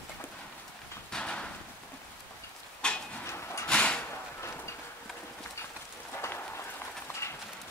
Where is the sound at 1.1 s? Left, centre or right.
Centre.